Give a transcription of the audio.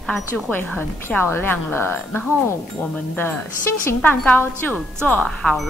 它就会很漂亮了。然后我们的心形蛋糕就做好。